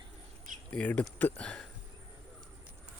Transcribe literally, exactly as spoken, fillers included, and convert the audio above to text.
എടുത്ത്.